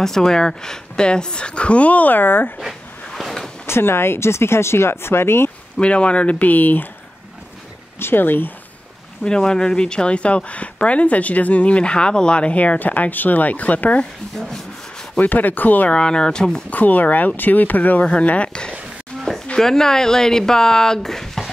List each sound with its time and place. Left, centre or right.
0.0 s a woman's voice: centre; by 2.5 s left
3.6 s speech: left
5.8 s a woman's voice: left
6.4 s speech: left
8.0 s speech: left
9.2 s speech: centre; by 14.0 s left
15.1 s speech: left
15.9 s a woman's voice: left
16.7 s speech: left
18.0 s speech: left
18.5 s a woman's voice: left